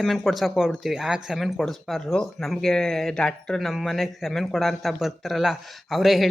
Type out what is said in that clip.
Semen ಕೊಡ್ಸೋಕೆ ಹೋಗ್ಬಿಡ್ತೀವಿ. ಆಗ semen ಕೊಡಿಸ್ಬಾರ್ದು. ನಮಗೆ doctor ನಮ್ಮ ಮನೆಗೆ ಸೆಮೆನ್ ಕೊಡೋ ಅಂತ ಬರ್ತಾರಲ್ಲ, ಅವರೇ ಹೇಳಿ.